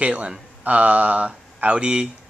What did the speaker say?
Caitlin, Audi.